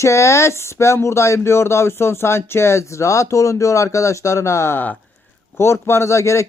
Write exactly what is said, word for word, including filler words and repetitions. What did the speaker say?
Sanchez, ben buradayım diyor Davinson Sanchez. Rahat olun diyor arkadaşlarına. Korkmanıza gerek.